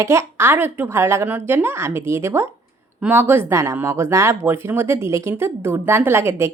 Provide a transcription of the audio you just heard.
এটাকে আরও একটু ভালো লাগানোর জন্য আমি দিয়ে দেবো মগজদানা। মগজদানা বরফির মধ্যে দিলে কিন্তু দুর্দান্ত লাগে দেখতে।